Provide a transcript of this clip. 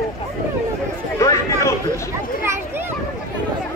2 minutos.